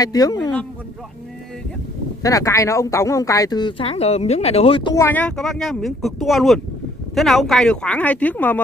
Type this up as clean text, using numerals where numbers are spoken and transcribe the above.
Tiếng. Thế là cày là ông Tổng ông cày từ sáng giờ, miếng này đều hơi to nhá các bác nhá, miếng cực to luôn. Thế là ông cày được khoảng 2 tiếng mà.